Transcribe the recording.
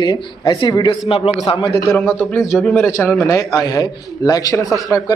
ऐसी वीडियोस मैं आप लोगों के सामने देते रहूँगा। तो प्लीज़ जो भी मेरे चैनल में नए आए हैं, like share and subscribe करें।